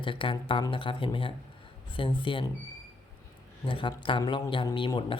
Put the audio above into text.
จากการปั๊มนะครับเห็นไหมฮะเส้นเสี้ยน นะครับ ตามร่องยันมีหมดนะ